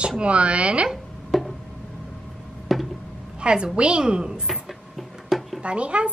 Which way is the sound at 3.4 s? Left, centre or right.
Right.